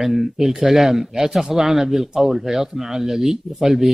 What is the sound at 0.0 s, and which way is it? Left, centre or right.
Speech, centre.